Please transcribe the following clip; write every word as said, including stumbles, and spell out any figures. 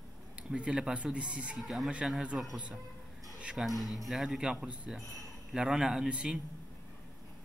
بریتە لە password ی Cisco کە ئەمەشیان هەر زۆر قورسە شکاندنی، لە هەردووکیان قورسترە. لە run ا ئەنووسین.